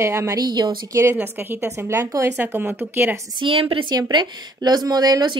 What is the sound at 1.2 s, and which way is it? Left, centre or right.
Speech, right.